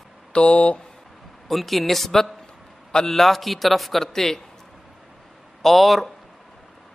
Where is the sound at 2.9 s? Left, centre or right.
Centre.